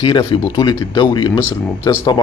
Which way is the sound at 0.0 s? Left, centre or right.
Centre.